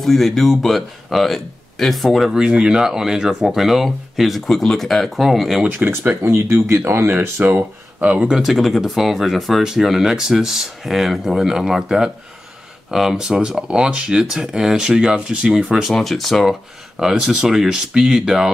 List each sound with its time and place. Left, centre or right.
0.0 s speech: centre
2.3 s speech: centre
5.8 s speech: right
6.2 s speech: right
6.7 s speech: right
8.0 s speech: right
8.3 s speech: centre
14.5 s speech: centre
15.9 s speech: centre
16.9 s speech: centre